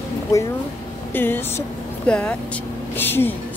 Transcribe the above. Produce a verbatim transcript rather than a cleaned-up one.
Where is that cheese?